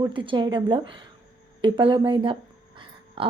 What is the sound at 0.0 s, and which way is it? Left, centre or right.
A woman's voice, centre.